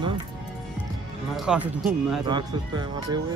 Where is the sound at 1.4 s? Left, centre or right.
Centre.